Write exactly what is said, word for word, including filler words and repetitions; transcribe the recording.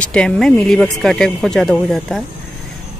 इस टाइम में मिलीबग्स का अटैक बहुत ज़्यादा हो जाता है।